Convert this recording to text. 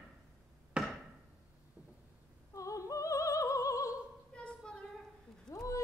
Amal! Yes, mother. Thy